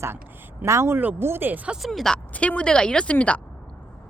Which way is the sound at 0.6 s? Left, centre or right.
Right.